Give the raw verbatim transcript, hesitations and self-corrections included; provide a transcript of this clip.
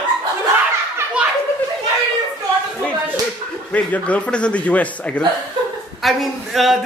What? Why did you start Wait, wait, wait, your girlfriend is in the U S, I guess. I mean, uh,